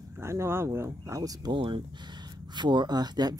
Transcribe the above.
I know I will. I was born for that.